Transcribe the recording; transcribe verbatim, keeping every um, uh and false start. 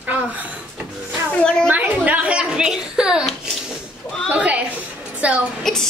Oh. Mine are not happy. Okay, so it's.